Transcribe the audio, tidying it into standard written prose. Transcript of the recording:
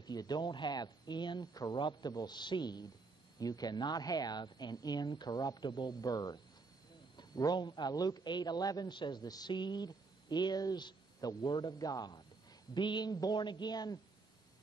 If you don't have incorruptible seed, you cannot have an incorruptible birth. Luke 8:11 says the seed is the Word of God. Being born again